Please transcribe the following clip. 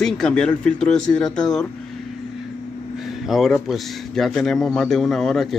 Sin cambiar el filtro deshidratador. Ahora pues ya tenemos más de una hora que